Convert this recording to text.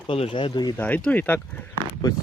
Коли вже доїдають. Ну і так.